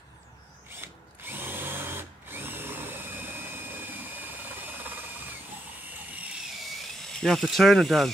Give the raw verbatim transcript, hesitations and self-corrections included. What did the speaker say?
You have the turner done.